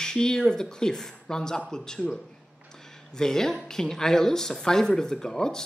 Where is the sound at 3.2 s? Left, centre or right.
Centre.